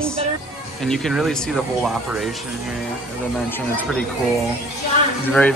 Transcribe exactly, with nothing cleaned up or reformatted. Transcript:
And you can really see the whole operation here. As I mentioned, it's pretty cool. It's very